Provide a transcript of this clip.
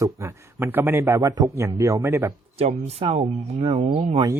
สุขอ่ะมันก็ไม่ได้แปลว่าทุกข์อย่างเดียวไม่ได้แบบจมเศร้าเหงาหงอย